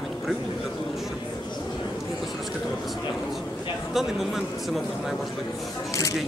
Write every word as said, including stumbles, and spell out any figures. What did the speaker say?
Приводу для того, щоб якось розхитувати ситуацію. На даний момент це, мабуть, найважливіше, що є.